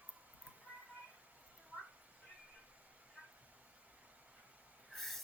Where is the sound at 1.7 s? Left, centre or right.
Right.